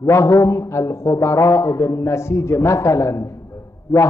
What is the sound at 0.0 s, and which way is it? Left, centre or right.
A man's voice, left.